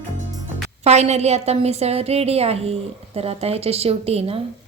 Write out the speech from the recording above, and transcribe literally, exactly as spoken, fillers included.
Finally आता मिसळ ready आहे. तर आता ह्याच्या शेवटी ना.